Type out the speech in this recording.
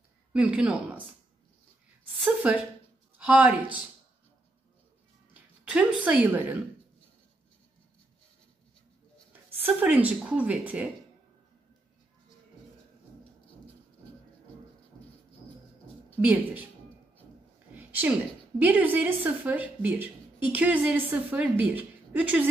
Mümkün olmaz. 0 hariç tüm sayıların sıfırıncı kuvveti 1'dir. Şimdi 1 üzeri 0, 1, 2 üzeri 0, 1, 3 üzeri